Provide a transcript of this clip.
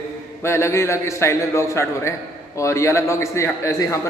भाई अलग ही अलग स्टाइल में ब्लॉग स्टार्ट हो रहे हैं और ये वाला ब्लॉग इसलिए ऐसे यहाँ पर।